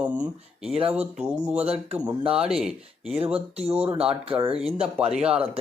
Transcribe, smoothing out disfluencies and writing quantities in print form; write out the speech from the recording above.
இரவு தூங்குவதற்கு முன்னாடி 21 நாட்கள் இந்த பரிகாரத்தை.